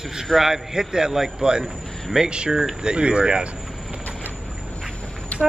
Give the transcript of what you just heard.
Subscribe, hit that like button. Make sure that you are guys.